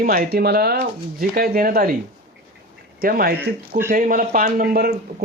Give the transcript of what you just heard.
माहिती मला जी काही देण्यात आली त्या माहितीत कुठेही मला पान नंबर.